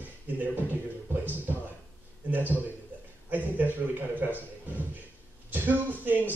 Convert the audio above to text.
in their particular place and time. And that's how they did that. I think that's really kind of fascinating. Two things.